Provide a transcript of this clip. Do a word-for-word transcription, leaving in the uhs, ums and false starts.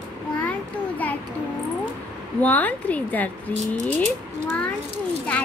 One two za two. One three za three. One three za.